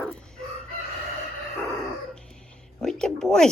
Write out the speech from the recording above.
Ой ти боже.